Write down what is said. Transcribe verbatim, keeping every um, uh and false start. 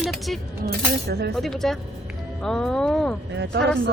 살렸지? 응, 살렸어요, 살렸어요. 어디 보자. 어, 내가 떨어진 거.